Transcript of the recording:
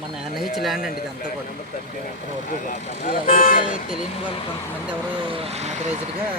మన NH land అండి ఇదంతా కూడా. ఇది ఎవరైతే తెలియని వాళ్ళు కొంతమంది ఎవరో అనాథరైజ్డ్గా.